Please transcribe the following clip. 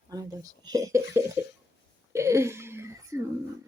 Ano daw siya?